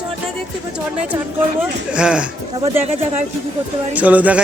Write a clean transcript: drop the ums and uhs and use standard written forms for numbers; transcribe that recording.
ঝর্ণা দেখতে, ঝর্ণায় চান করবো। হ্যাঁ, তারপর দেখা যাক আর কি কি করতে পারি। চলো দেখা।